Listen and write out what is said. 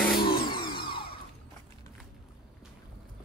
(no speech)